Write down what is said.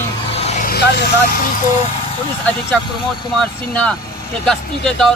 कल रात्रि को पुलिस अधीक्षक प्रमोद कुमार सिन्हा के गश्ती के दौरान।